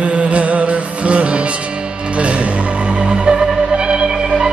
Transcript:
Out her first name.